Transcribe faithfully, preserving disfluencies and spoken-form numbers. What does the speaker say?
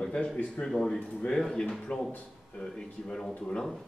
Est-ce que dans les couverts, il y a une plante euh, équivalente au lin?